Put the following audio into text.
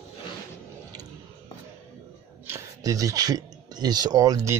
The is all the.